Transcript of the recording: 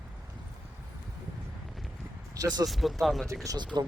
Чисто спонтанно, тільки що спробував.